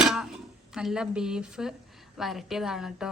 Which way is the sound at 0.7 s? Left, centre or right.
Centre.